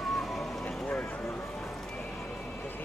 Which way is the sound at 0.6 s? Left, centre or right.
Left.